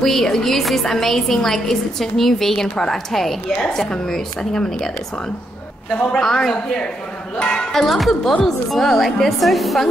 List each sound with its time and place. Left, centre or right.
0.0 s a woman's voice: centre
7.8 s a woman's voice: centre